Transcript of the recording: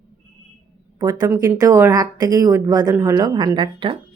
প্রথম কিন্তু ওর হাত থেকেই উদ্বোধন হলো ভান্ডারটা।